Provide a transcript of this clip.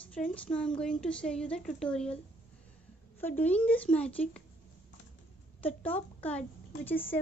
Friends, now I am going to show you the tutorial. For doing this magic, the top card, which is